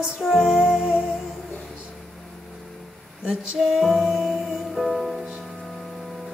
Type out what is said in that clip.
Strange the change.